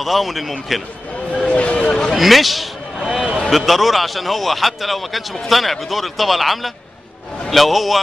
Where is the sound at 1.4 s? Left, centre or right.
Left.